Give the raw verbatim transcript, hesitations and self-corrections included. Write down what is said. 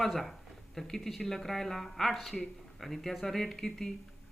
वजा, तर किती शिल्लक राहिला? आठशे. आणि त्याचा रेट किती?